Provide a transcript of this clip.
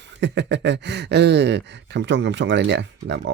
เออทำช่องอะไรเนี่ยนำออก